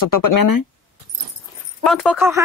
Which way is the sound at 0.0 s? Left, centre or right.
Left.